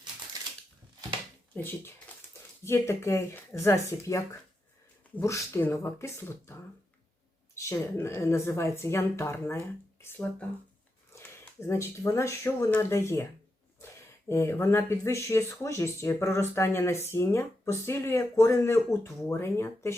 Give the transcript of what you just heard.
Значить, є такий засіб, як бурштинова кислота, ще називається янтарна кислота. Значить, що вона дає? Вона підвищує схожість проростання насіння, посилює коренеутворення, те,